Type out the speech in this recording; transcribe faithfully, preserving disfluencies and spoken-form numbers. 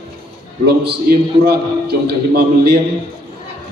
Belong sim kurang jong ka hima meliang.